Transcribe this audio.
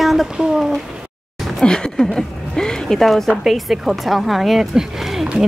Down the pool. You thought it was a basic hotel, huh? You